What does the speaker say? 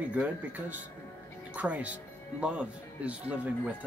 Good because Christ, love, is living with